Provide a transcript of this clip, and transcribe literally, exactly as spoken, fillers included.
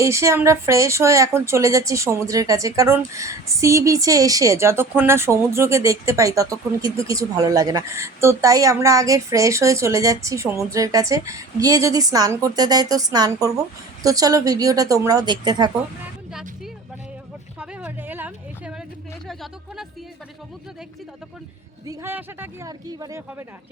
এসে আমরা ফ্রেশ হয়ে এখন চলে যাচ্ছি সমুদ্রের কাছে, কারণ সি বিচে এসে যতক্ষণ না সমুদ্রকে দেখতে পাই ততক্ষণ কিন্তু কিছু ভালো লাগে না। তো তাই আমরা আগে ফ্রেশ হয়ে চলে যাচ্ছি সমুদ্রের কাছে, গিয়ে যদি স্নান করতে দেয় তো স্নান করব। তো চলো ভিডিওটা তোমরাও দেখতে থাকো। আমরা এখন যাচ্ছি, মানে সবে এলাম, এসে এবার একটু ফ্রেশ হয়ে যতক্ষণ না সি মানে সমুদ্র দেখছি ততক্ষণ দীঘায় আসাটা কি আর কি মানে হবে না।